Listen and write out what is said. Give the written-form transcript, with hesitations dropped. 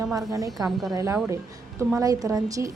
मार्गाने काम करायला आवडेल. तुम्हाला इतरांची.